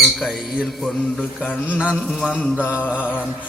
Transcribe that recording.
கையில் கொண்டு கண்ணன் வந்தான்.